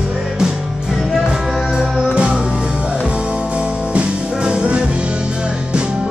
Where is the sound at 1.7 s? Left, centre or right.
Right.